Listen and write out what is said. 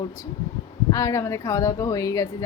করছি। আর আমাদের খাওয়া দাওয়া তো হয়েই গেছে।